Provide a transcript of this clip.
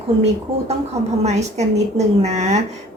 คุณมีคู่ต้อง compromise กันนิดนึงนะ